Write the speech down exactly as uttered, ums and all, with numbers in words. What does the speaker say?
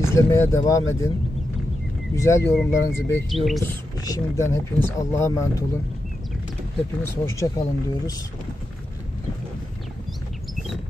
İzlemeye devam edin. Güzel yorumlarınızı bekliyoruz. Şimdiden hepiniz Allah'a emanet olun. Hepiniz hoşça kalın diyoruz.